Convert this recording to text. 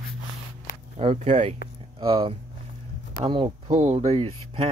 Okay, I'm gonna pull these